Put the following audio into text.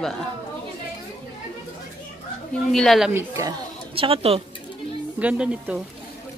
Ba? Yung nilalamig ka. Tsaka to. Ganda nito.